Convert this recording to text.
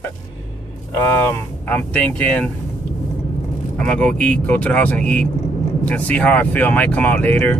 I'm thinking I'm gonna go eat, go to the house and eat, and see how I feel. I might come out later.